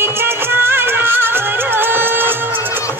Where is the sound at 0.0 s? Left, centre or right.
Right.